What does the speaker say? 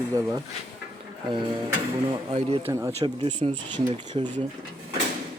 De var. Bunu ayrıyeten açabiliyorsunuz içindeki közü.